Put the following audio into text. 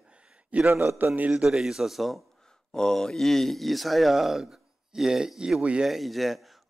이런 어떤 일들에 있어서 이 이사야의 이후에 이제